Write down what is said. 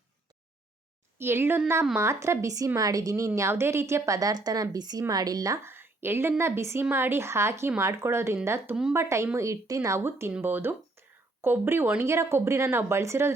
ಎಳ್ಳನ್ನು ಮಾತ್ರ ಬಿಸಿ ಮಾಡಿದ್ದೀನಿ, ಇನ್ಯಾವುದೇ ರೀತಿಯ ಪದಾರ್ಥನ ಬಿಸಿ ಮಾಡಿಲ್ಲ. ಎಳ್ಳನ್ನು ಬಿಸಿ ಮಾಡಿ ಹಾಕಿ ಮಾಡ್ಕೊಳ್ಳೋದ್ರಿಂದ ತುಂಬ ಟೈಮು ಇಟ್ಟು ನಾವು ತಿನ್ಬೋದು. ಕೊಬ್ಬರಿ, ಒಣಗಿರೋ ಕೊಬ್ಬರಿನ ನಾವು ಬಳಸಿರೋದ್ರಿಂದ.